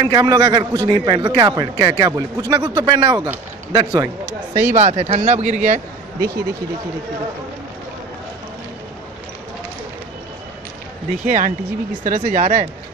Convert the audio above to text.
कि हम लोग अगर कुछ नहीं पहने तो क्या पहन, क्या क्या बोले, कुछ ना कुछ तो पहनना होगा, that's why. सही बात है, ठंडा गिर गया है। देखिए देखिए देखिए देखिए देखिए देखिए आंटी जी भी किस तरह से जा रहा है।